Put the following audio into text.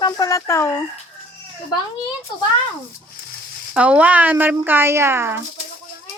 Kang palataw. Tubangin, tubang. Awan, marim kaya.